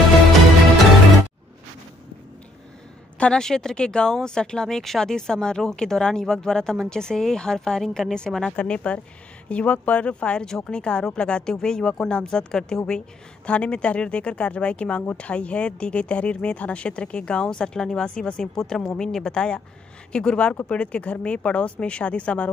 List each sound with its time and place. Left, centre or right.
3.2 s a woman's voice: centre